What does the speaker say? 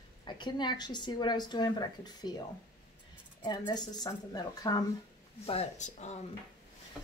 I couldn't actually see what I was doing, but I could feel. And this is something that'll come, but